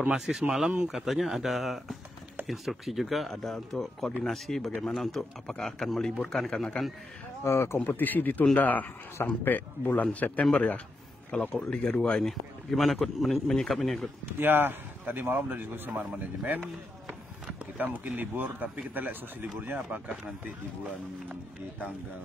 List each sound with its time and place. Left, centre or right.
0.1 s speech: centre
1.0 s a man's voice: centre
7.4 s speech: left
7.8 s a man's voice: left; by 12.3 s centre
12.3 s speech: centre
14.4 s speech: right
17.7 s speech: right
21.3 s speech: right